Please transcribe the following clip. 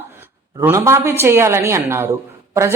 రుణమాఫీ చేయాలని అన్నారు.